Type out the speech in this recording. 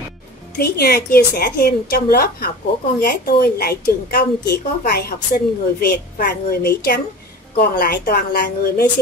Thúy Nga chia sẻ thêm, trong lớp học của con gái tôi lại trường công chỉ có vài học sinh người Việt và người Mỹ trắng, còn lại toàn là người Mexico.